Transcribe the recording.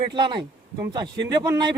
भेटला नाही, तुमचा शिंदे पण नाही.